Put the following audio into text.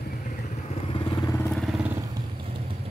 (no speech)